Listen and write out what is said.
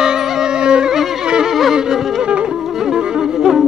(no speech)